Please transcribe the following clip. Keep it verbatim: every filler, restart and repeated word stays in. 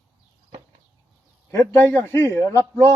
เฮ็ดได้จังซี่รับรอง